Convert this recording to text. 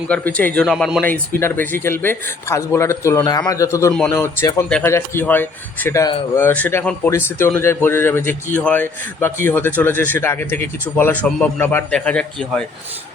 পিচে। এই জন্য আমার মনে হয় স্পিনার বেশি খেলবে ফাস্ট বোলারের তুলনায়, আমার যতদূর মনে হচ্ছে। এখন দেখা যাক কী হয়, সেটা সেটা এখন পরিস্থিতি অনুযায়ী বোঝা যাবে যে কী হয় বা কী হতে চলেছে, সেটা আগে থেকে কিছু বলা সম্ভব না, বাট দেখা যাক কী হয়।